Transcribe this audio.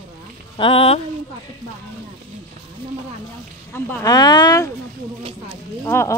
Ah. Yung kapitbahay natin na marami ang bahay puno ng puno ng saging. Oo.